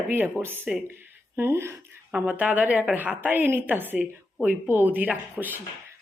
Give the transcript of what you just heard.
বিয়া করছে। আমার দাদারে একার হাতায় নিতাছে ওই বৌদি রাক্ষসী।